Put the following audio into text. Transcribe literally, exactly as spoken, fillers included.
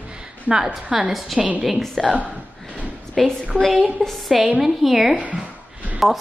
Not a ton is changing, so it's basically the same in here.